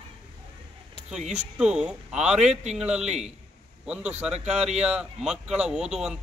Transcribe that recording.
So ಇಷ್ಟು 6 ತಿಂಗಳಲ್ಲಿ ಒಂದು ಸರ್ಕಾರಿಯ ಮಕ್ಕಳ ಓದುವಂಥ.